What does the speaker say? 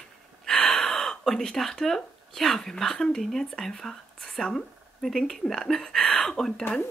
Und ich dachte, ja, wir machen den jetzt einfach zusammen mit den Kindern. Und dann